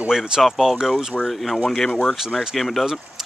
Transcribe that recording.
The way that softball goes, where, you know, one game it works, the next game it doesn't.